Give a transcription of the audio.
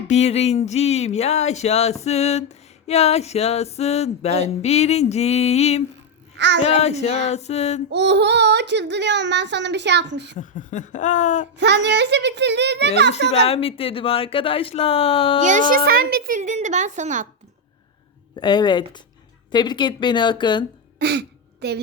Birinciyim, yaşasın. Yaşasın. Ben birinciyim. Allah'ım ya. Yaşasın. Oho, çıldırıyorum, ben sana bir şey atmışım. Sen yarışı bitirdiğinde Yarışı ben bitirdim arkadaşlar. Yarışı sen bitirdiğinde ben sana attım. Evet. Tebrik et beni Akın.